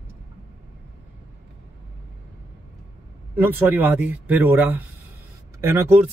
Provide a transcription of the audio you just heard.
Non sono arrivati per ora. È una corsa.